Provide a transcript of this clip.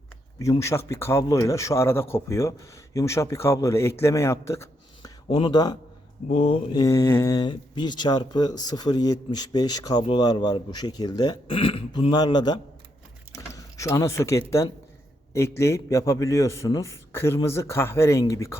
Yumuşak bir kabloyla, şu arada kopuyor. Yumuşak bir kabloyla ekleme yaptık. Onu da bu 1 çarpı 0.75 kablolar var bu şekilde. Bunlarla da şu ana soketten ekleyip yapabiliyorsunuz. Kırmızı kahverengi bir